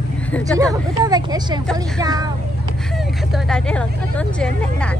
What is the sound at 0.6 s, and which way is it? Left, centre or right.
Speech, centre.